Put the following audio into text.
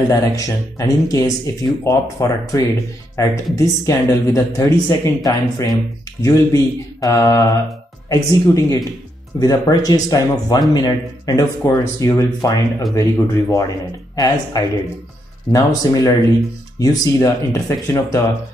Direction, and in case if you opt for a trade at this candle with a 30-second time frame, you will be executing it with a purchase time of 1 minute, and of course you will find a very good reward in it, as I did. Now similarly, you see the intersection of the